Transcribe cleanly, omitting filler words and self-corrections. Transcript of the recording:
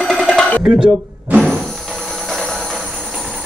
Good job.